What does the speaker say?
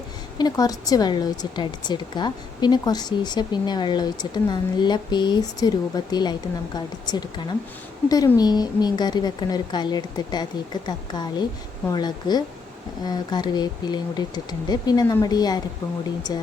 പിന്നെ കുറച്ച് വെള്ളം ഒഴിച്ചിട്ട് അടിച്ചെടുക്കുക. പിന്നെ കുറച്ചീശെ പിന്നെ വെള്ളം ഒഴിച്ചിട്ട് നല്ല പേസ്റ്റ് രൂപത്തിലായിട്ട് നമുക്ക് അടിച്ചെടുക്കണം. എന്നിട്ടൊരു മീൻ കറി വെക്കണ ഒരു കല്ലെടുത്തിട്ട് അതിലേക്ക് തക്കാളി, മുളക്, കറിവേപ്പിലയും കൂടി ഇട്ടിട്ടുണ്ട്. പിന്നെ നമ്മുടെ ഈ അരപ്പും കൂടിയും ചേർത്ത്.